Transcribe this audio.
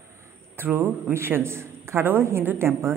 Through visions. Kadavul Hindu Temple